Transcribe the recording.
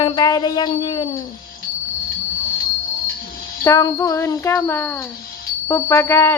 องใต้ได้ยั่งยืน ต้องผู้อื่นเข้ามาอุปกา